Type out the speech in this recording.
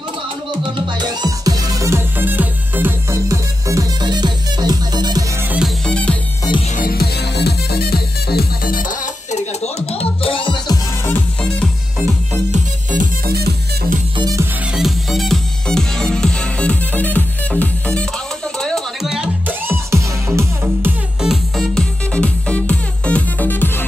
अनुभव गर्न पाइयो। तेरिका।